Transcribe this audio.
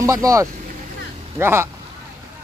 Lambat, Bos. Enggak.